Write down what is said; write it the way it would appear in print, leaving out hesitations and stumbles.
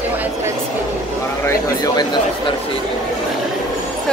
Yung entrance fee dito. Parang ride all you can na sa Star City.